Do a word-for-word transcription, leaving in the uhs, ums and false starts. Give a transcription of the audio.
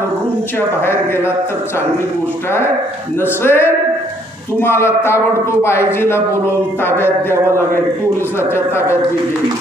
रूमच्या बाहेर गेलात तर चांगली गोष्ट आहे, नसेल तुम्हाला ताबडतोब आयजीला बोलवून ताब्यात द्यावं लागेल, पोलिसाच्या ताब्यात देईल.